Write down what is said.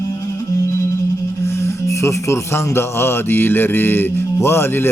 Sustursan da adileri, valileri.